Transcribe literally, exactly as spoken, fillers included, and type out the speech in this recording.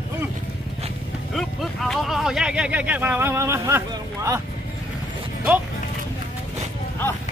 ปึ๊บปึ๊บเอาเอาเอาแยกแยกแยกแยกมามามามามาเอา ยก เอา